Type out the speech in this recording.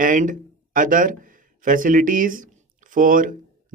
and other facilities for